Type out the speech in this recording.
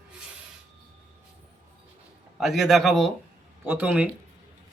আজকে দেখাবো প্রথমে।